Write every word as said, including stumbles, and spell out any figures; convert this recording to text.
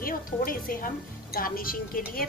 और थोड़े से हम गार्निशिंग के लिए।